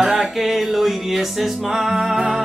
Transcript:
Para que lo hirieses más.